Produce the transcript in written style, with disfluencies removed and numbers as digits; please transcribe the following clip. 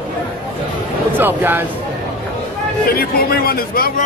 What's up, guys? Can you pull me one as well, bro?